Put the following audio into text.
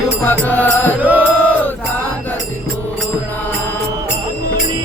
कृपा करू सांगती कोणा.